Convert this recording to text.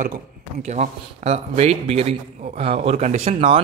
இருக்கும், ஓகேவா? அதான் வெயிட் பியரிங் ஒரு கண்டிஷன். நான்.